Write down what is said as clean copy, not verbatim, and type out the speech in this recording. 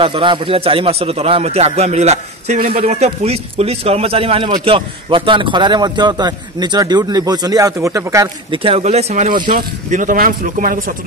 ଦରମା ବଢ଼ିଲା, 4 ମାସର ଦରମା ମଧ୍ୟ ଆଗୁଆ ମିଳିଲା। ସେଇଭଳି ମଧ୍ୟ ପୁଲିସ କର୍ମଚାରୀମାନେ ମଧ୍ୟ ବର୍ତ୍ତମାନ ଖରାରେ ମଧ୍ୟ ନିଜର ଡ୍ୟୁଟି ନିଭାଉଛନ୍ତି। ଆଉ ଗୋଟେ ପ୍ରକାର ଦେଖିବାକୁ ଗଲେ ସେମାନେ ମଧ୍ୟ ଦିନ ତମାମ ଲୋକମାନଙ୍କୁ ସଚେତନ।